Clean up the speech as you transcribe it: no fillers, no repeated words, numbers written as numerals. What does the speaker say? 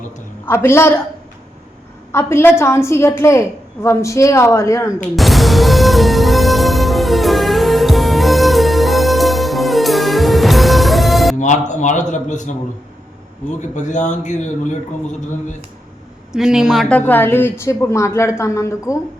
ఆ పిల్ల ఛాన్స్ ఇవ్వట్లే, వంశీ కావాలి అని అంటుంది. మాట్లాడుతున్నా పిల్ల వచ్చినప్పుడు ఊరికి ప్రతిదానికి నువ్వు పెట్టుకొని కూర్చుంటుంది. నేను నీ మాటకు వాల్యూ ఇచ్చి ఇప్పుడు మాట్లాడుతున్నందుకు.